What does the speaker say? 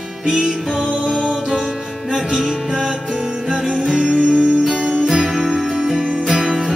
いほど泣きたくなる。